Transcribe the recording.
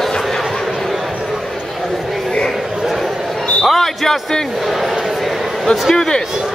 All right, Justin, let's do this.